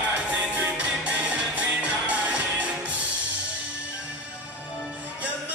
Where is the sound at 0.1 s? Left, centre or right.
Centre.